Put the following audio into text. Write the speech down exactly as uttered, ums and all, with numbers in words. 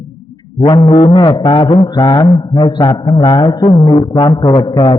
ควรมีเมตตาสงสารในสัตว์ทั้งหลายซึ่งมีความเกิดแก่